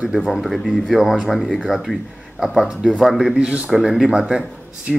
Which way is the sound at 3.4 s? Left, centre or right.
Centre.